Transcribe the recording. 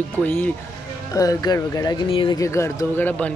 कोई घर वगैरह की नहीं है। देखिए घर तो वगैरह बन।